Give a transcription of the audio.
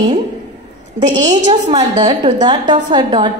The age of mother to that of her daughter.